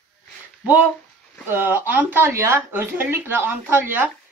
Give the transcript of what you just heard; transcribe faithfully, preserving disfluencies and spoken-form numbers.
Bu e, Antalya, özellikle Antalya.